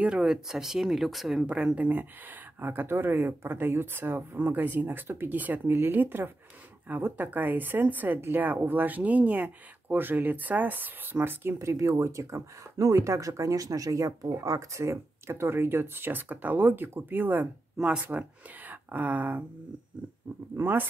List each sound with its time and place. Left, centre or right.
0.0 s speech: centre
1.9 s a woman's voice: right
11.5 s a woman's voice: right
17.7 s speech: centre
18.0 s speech: right
20.5 s a woman's voice: right